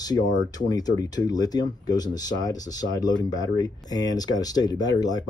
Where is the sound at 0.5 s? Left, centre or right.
Centre.